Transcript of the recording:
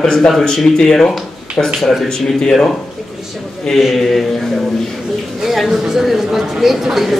Rappresentato il cimitero, questo sarebbe il cimitero, e hanno bisogno dello smaltimento dei